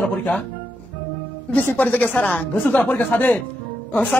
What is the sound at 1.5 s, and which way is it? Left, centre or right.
Speech, left.